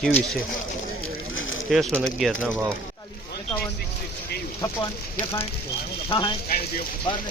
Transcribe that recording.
જેવી છે. 1311ના ભાવ. 51, 56, 61, 60, 12.